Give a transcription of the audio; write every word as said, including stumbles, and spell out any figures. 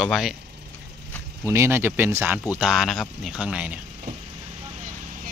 เอาไว้ ตรงนี้น่าจะเป็นศาลปู่ตานะครับนี่ข้างในเนี่ย